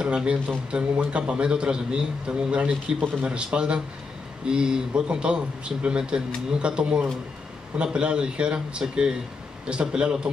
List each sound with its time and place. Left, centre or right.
0.0 s speech: right